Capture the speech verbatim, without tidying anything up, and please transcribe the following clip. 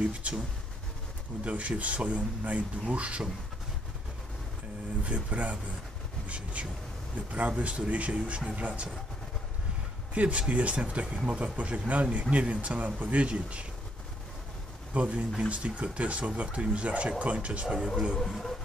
Lipcu udał się w swoją najdłuższą wyprawę w życiu. Wyprawę, z której się już nie wraca. Kiepski jestem w takich mowach pożegnalnych, nie wiem, co mam powiedzieć. Powiem więc tylko te słowa, którymi zawsze kończę swoje vlogi.